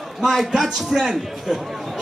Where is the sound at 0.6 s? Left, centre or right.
Centre.